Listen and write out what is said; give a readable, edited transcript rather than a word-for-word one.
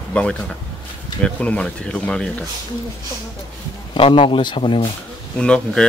Bangwi thangkha. Hingke kunu manwi tikhe rwk manliya ta. O nok le saboni ma? O nok hingke.